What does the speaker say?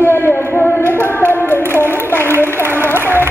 Niềm vui Nguyễn Khắc Tân, Nguyễn Tuấn và những tràng pháo tay.